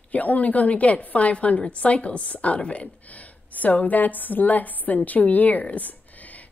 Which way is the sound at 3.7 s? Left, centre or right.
Left.